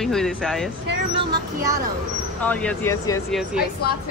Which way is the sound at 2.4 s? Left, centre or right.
Centre.